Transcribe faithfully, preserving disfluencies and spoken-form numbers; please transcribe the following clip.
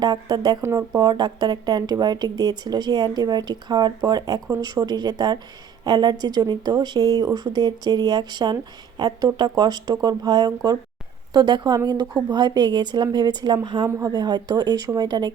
Doctor দেখানোর পর doctor একটা অ্যান্টিবায়োটিক দিয়েছিল। সেই অ্যান্টিবায়োটিক খাওয়ার পর এখন শরীরে তার অ্যালার্জিজনিত সেই ওষুধের যে রিয়াকশান এতটা কষ্টকর, ভয়ঙ্কর। তো দেখো, আমি কিন্তু খুব ভয় পেয়ে গিয়েছিলাম, ভেবেছিলাম হাম হবে হয়তো এই সময়টা নাকি।